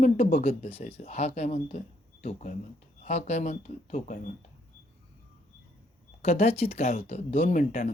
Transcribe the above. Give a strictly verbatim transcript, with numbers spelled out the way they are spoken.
मिनटं बघत बसायचं, हा काय म्हणतोय, तो काय म्हणतोय, हा काय म्हणतोय, तो काय म्हणतोय. कदाचित काय होतं, दोन मिनटानंतर.